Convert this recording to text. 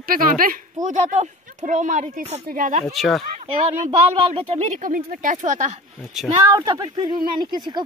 पे कहाँ पे? पूजा तो थ्रो मारी थी सबसे ज्यादा। अच्छा। एक बार मैं बाल बाल बचा, मेरी कमीज पे टच हुआ था। अच्छा। मैं आउट था, पर फिर भी मैंने किसी को।